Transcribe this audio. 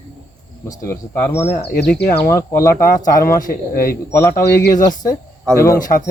বুঝতে পারছি। তার মানে এদিকে আমার কলাটা 4 মাস এই কলাটাও এগিয়ে যাচ্ছে এবং সাথে।